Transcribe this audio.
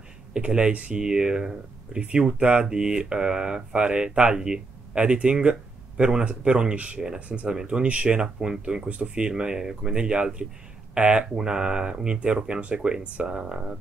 E che lei si rifiuta di fare tagli, editing, per ogni scena, essenzialmente. Ogni scena, appunto, in questo film, come negli altri, è un intero piano sequenza.